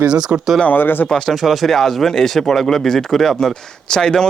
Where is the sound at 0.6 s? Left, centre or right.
Left.